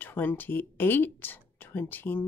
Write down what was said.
28, 29,